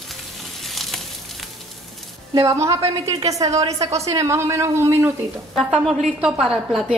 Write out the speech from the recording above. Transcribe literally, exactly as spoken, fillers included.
Le vamos a permitir que se dore y se cocine más o menos un minutito. Ya estamos listos para el plateado.